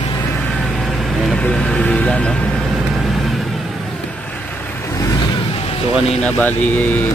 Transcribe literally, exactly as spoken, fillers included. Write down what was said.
Ayan na po yung hila, no? So kanina bali.